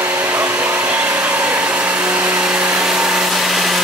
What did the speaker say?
(no speech)